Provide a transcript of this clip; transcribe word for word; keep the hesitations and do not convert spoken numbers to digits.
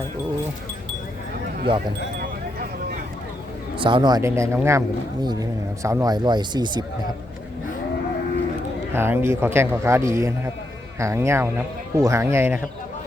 โอ้ หยอกกัน สาวหน่อยแดงๆงามๆกับนี่นี่นะครับสาวหน่อยร้อยสี่สิบนะครับ หางดีคอแข้งคอขาดีนะครับ หางยาวนะครับ ผู้หางใหญ่นะครับ